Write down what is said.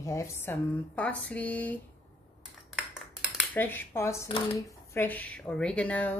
We have some parsley, fresh parsley, fresh oregano.